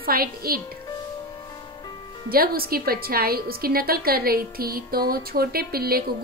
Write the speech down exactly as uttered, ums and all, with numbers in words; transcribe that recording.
Fight it. जब उसकी परछाई उसकी नकल कर रही थी तो छोटे पिल्ले को।